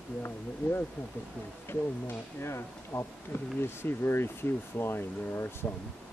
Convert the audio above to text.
Yeah, the air temperature is still not up. You see very few flying. There are some.